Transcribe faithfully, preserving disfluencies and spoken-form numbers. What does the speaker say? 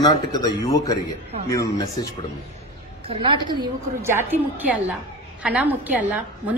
ಕರ್ನಾಟಕದ ಯುವಕರಿಗೆ ನೀನೊಂದು ಮೆಸೇಜ್ ಕೊಡಮ್ಮ. ಕರ್ನಾಟಕದ ಯುವಕರು ಜಾತಿ ಮುಖ್ಯ ಅಲ್ಲ, ಹಣ ಮುಖ್ಯ ಅಲ್ಲ.